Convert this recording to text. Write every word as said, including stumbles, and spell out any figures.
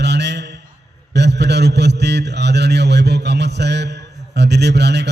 राणे, व्यासपीठावर उपस्थित आदरणीय वैभव कामत साहेब, दिलीप राणे.